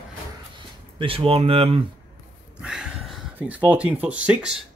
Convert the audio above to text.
This one, I think it's 14 foot 6.